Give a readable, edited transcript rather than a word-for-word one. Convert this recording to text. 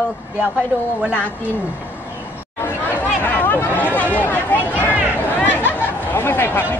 เดี๋ยวค่อยดูเวลากิน เอาไม่ใส่ผักไม่